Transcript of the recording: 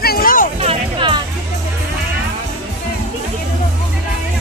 หนึ่งลูก